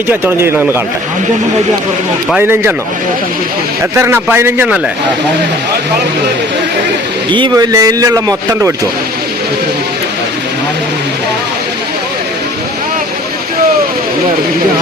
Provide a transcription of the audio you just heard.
കച്ചവടം ചെയ്യണമെന്ന് കാണട്ടെ. 15 എണ്ണം. എത്ര എണ്ണം? 15 എണ്ണം അല്ലേ? ഈ ലൈനിലുള്ള മൊത്തം പഠിച്ചോ.